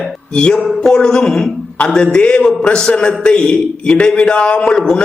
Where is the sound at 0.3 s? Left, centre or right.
Centre.